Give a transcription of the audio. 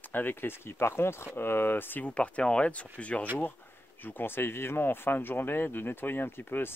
avec les skis. Par contre, si vous partez en raid sur plusieurs jours, je vous conseille vivement en fin de journée de nettoyer un petit peu.